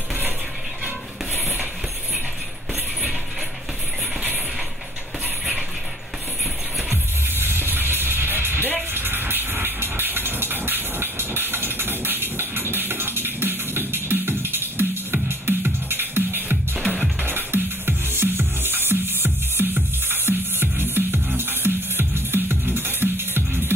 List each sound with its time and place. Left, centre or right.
6.9 s music: right
8.9 s vehicle: right
17.2 s music: right